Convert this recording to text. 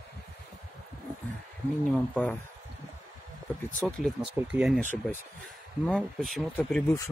Минимум по 500 лет, насколько я не ошибаюсь. Но почему-то при бывшем